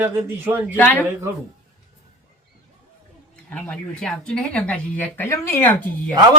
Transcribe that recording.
દિશવાન જે કરે ખરું. હા, મારી ઓછી આવતી નહીં લંગાજી યાર, કલમ નહીં આવતી યાર. આવા.